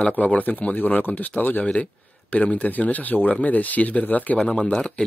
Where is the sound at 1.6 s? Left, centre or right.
Left.